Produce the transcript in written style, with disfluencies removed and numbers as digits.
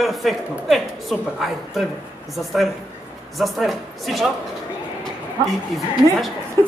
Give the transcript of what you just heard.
Перфектно. Е, супер, айде, тръгвай. Застреляй. Застреляй. Всичко. И знаеш какво?